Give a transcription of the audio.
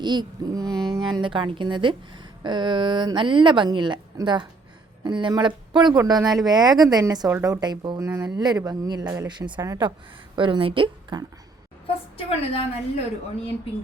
ഈ ഞാനിന്ന് കാണിക്കുന്നത് നല്ല ഭംഗിയുള്ള, എന്താ, നമ്മളെപ്പോഴും കൊണ്ടുവന്നാൽ വേഗം തന്നെ സോൾഡ് ഔട്ടായി പോകുന്ന നല്ലൊരു ഭംഗിയുള്ള കളക്ഷൻസാണ് കേട്ടോ. ഓരോന്നായിട്ട് കാണാം. ഫസ്റ്റ് വൺ ഇതാ നല്ലൊരു ഒണിയൻ പിങ്ക്.